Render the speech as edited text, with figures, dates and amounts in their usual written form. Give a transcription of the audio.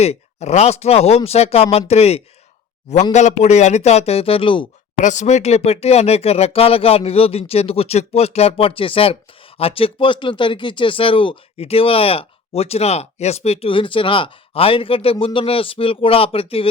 రాష్ట్ర హోంశాఖ మంత్రి వంగలపూడి అనిత తదితరులు ప్రెస్ మీట్లు పెట్టి అనేక రకాలుగా నిరోధించేందుకు చెక్ పోస్టులు ఏర్పాటు చేశారు. ఆ చెక్ పోస్టులను తనిఖీ చేశారు. ఇటీవల వచ్చిన ఎస్పీ తుహిన్ సిన్హా, ఆయన కంటే ముందున్న ఎస్పీలు కూడా ప్రతి